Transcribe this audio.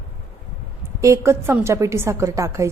एकच चमचा पेटी साखर टाकायची.